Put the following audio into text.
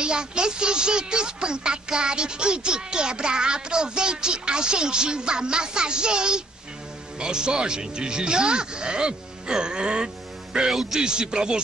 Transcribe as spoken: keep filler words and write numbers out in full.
Desse jeito espanta a cárie e de quebra aproveite a gengiva massageie. Massagem de gengiva? Ah? Eu disse pra você.